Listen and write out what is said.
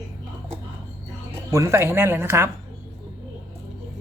หมุนใส่ให้แน่นเลยนะครับ